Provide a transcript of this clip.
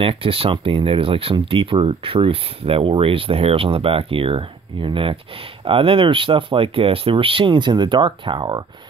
To something that is like some deeper truth that will raise the hairs on the back of your neck. And then there's stuff like there were scenes in the Dark Tower.